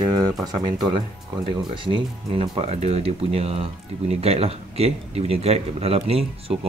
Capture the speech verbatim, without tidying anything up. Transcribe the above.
Dia pasang mentol eh. Korang tengok kat sini, ni nampak ada dia punya dia punya guide lah. Okey, dia punya guide kat dalam ni. So.